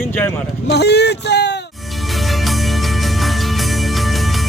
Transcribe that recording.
Jai Maharashtra.